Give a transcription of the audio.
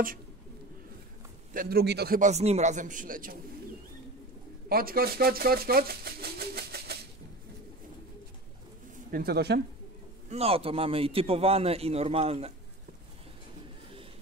Ten drugi to chyba z nim razem przyleciał. Chodź, chodź, chodź, chodź, chodź. 508? No to mamy i typowane, i normalne.